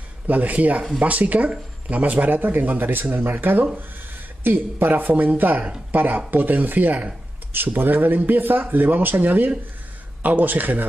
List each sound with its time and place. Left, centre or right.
0.3 s speech: right